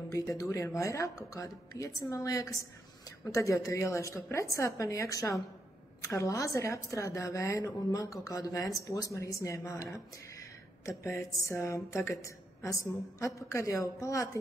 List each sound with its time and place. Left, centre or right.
0.1 s a woman's voice: left
10.9 s a woman's voice: left